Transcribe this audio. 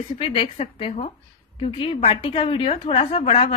Recipe देख सकते हो, क्योंकि बाटी का वीडियो थोड़ा सा बड़ा।